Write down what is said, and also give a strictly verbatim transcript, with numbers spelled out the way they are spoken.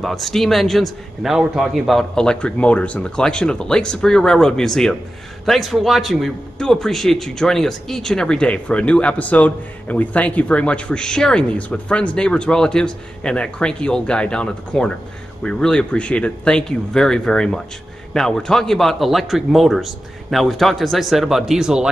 About steam engines, and now we're talking about electric motors in the collection of the Lake Superior Railroad Museum. Thanks for watching. We do appreciate you joining us each and every day for a new episode, and we thank you very much for sharing these with friends, neighbors, relatives, and that cranky old guy down at the corner. We really appreciate it. Thank you very, very much. Now, we're talking about electric motors. Now, we've talked, as I said, about diesel